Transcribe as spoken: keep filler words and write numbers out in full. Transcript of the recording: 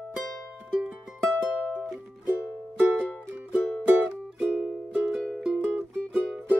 (no speech)